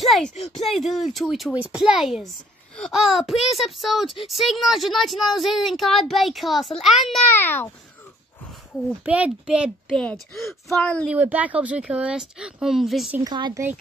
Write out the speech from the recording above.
Please, play the little toy toys, players. Previous episodes, Sig 999 was in Qaitbay Castle, and now, oh, bed, bed, bed. Finally, we're back up so we can rest from visiting Qaitbay.